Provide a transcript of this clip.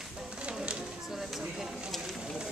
So that's okay.